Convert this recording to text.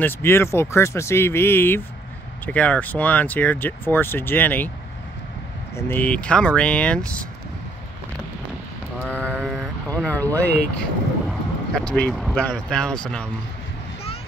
This beautiful Christmas Eve Eve. Check out our swans here, Forrest and Jenny. And the cormorants are on our lake. Got to be about 1,000 of them.